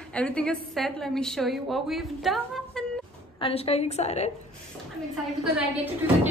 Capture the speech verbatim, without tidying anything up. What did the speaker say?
Everything is set. Let me show you what we've done. Anushka, are you excited? I'm excited because I get to do the